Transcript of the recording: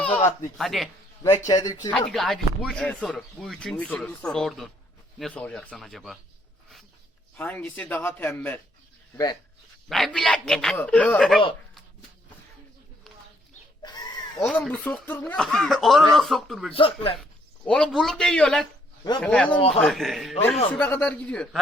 Attı ikisi. Hadi. Ben kendim Hadi hadi bu üçüncü soru. Bu üçüncü soru. Üçüncü soru. Sordun. Ne soracaksın acaba? Hangisi daha tembel? Ben. Ben bile Bu. Oğlum bu sokturmuyor ki. Oğlum nasıl soktur beni? Sok lan. Oğlum burnum değiyor lan. Oğlum benim şura kadar gidiyor.